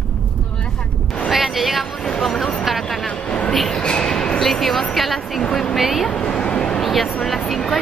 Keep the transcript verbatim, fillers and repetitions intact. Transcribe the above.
No lo voy a dejar. Oigan, ya llegamos y vamos a buscar a Cana. Le dijimos que a las cinco y media y ya son las cinco.